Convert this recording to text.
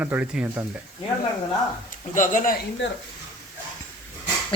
ತೊಳಿತೀನಿ ಅಂತಂದೆ. ಗಗನ ಇನ್ನರ್.